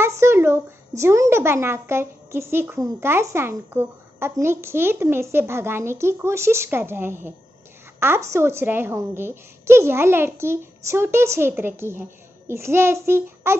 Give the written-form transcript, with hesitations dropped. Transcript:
लोग झुंड बनाकर किसी खूंखार सांड को अपने खेत में से भगाने की कोशिश कर रहे हैं। आप सोच रहे होंगे कि यह लड़की छोटे क्षेत्र की है, इसलिए ऐसी।